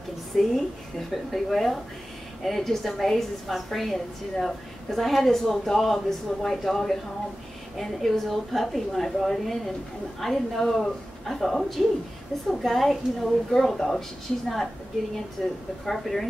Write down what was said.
Can see really well, and it just amazes my friends, you know, because I had this little dog, this little white dog at home, and it was a little puppy when I brought it in, and I didn't know, I thought, oh gee, this little guy, you know, little girl dog, she's not getting into the carpet or